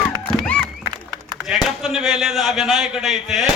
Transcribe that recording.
జగత్తుని వేలేదు ఆ వినాయకుడైతే.